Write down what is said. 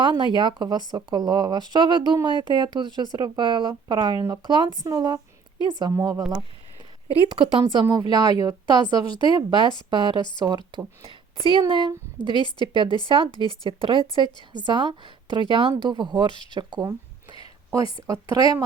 Пана Якова Соколова. Що ви думаєте, я тут вже зробила? Правильно, клацнула і замовила. Рідко там замовляю, та завжди без пересорту. Ціни 250-230 за троянду в горщику. Ось отримала.